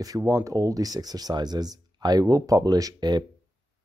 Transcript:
If you want all these exercises, I will publish a